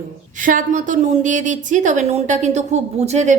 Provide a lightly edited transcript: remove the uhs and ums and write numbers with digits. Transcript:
স্বাদ মতো নুন দিয়ে দিচ্ছি, তবে নুনটা কিন্তু খুব বুঝে দেবে।